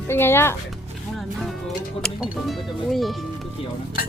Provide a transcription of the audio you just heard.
เป็นไงอะ อร่อยมาก คนไม่มีผมก็จะมา อุ้ย กินก๋วยเตี๋ยวนะ